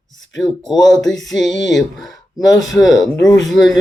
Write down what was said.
спілкуватися і наша дружна.